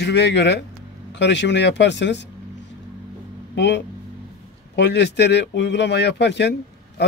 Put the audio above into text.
Tecrübeye göre karışımını yaparsınız. Bu polyesteri uygulama yaparken.